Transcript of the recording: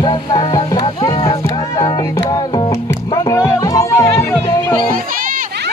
Na lang natin ang kalangitan. Mga